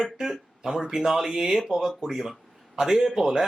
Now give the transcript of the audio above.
தமிழ் பின்னாலேயே போகக்கூடியவன். அதே போல.